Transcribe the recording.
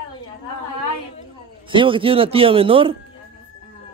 Sí, porque tiene una tía menor.